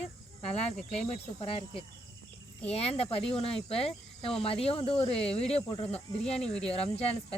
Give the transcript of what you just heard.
நல்லா இருக்குது, கிளைமேட் சூப்பராக இருக்குது. ஏன் இந்த பதிவுனா, இப்போ நம்ம மதியம் வந்து ஒரு வீடியோ போட்டிருந்தோம், பிரியாணி வீடியோ, ரம்ஜான்.